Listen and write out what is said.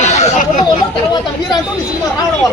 తర్వాత మీరంటూ ఈ సినిమా రావడం వల్ల.